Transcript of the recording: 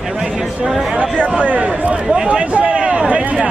And right here, sir. And up here, please. And then straight ahead, right here.